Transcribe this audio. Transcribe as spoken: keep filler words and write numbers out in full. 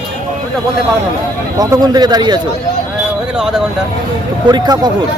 ওটা বলতে পারবো না। কতক্ষণ থেকে দাঁড়িয়ে আছো? হ্যাঁ, হয়ে গেল আধা ঘন্টা। তো পরীক্ষা কখন?